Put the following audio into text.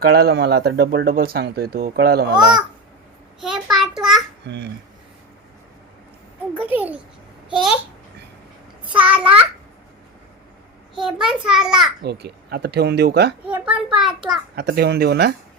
कळालं मला आता, डबल डबल सांगतोय तू, कळालं मला. हे पाटला. उघडली. हे साला, हे पण साला. ओके, आता ठेवून देऊ का? हे पण पाटला. आता ठेवून देऊ ना?